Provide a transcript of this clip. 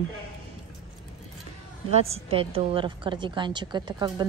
25 долларов кардиганчик. Это как бы